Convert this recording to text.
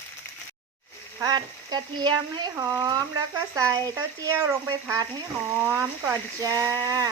ผัดกระเทียมให้หอมแล้วก็ใส่เต้าเจี้ยวลงไปผัดให้หอมก่อนจ้า